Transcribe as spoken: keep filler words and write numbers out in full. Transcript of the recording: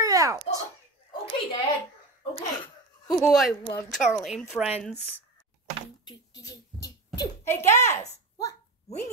Out. Oh, okay, Dad. Okay. Oh, I love Charlie and Friends. Hey, guys. What? We